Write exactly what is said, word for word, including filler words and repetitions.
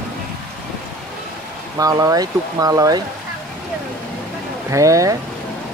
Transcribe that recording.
មកឡើយ ទូកមកឡើយ ផែ។